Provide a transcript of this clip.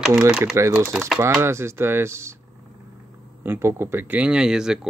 Podemos ver que trae dos espadas. Esta es un poco pequeña y es de